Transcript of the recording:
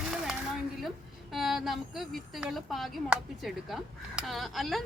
വേണമെങ്കിലും നമുക്ക് വിത്തുകൾ പാകി മുളപ്പിച്ചെടുക്കാം. അല്ല.